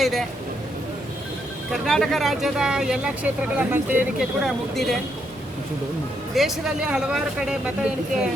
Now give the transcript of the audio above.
ಇದೆ. ಕರ್ನಾಟಕ ರಾಜ್ಯದ ಎಲ್ಲ ಕ್ಷೇತ್ರಗಳ ಮತ ಎಣಿಕೆ ಕೂಡ ಮುಗ್ದಿದೆ. ದೇಶದಲ್ಲಿ ಹಲವಾರು ಕಡೆ ಮತ ಎಣಿಕೆ.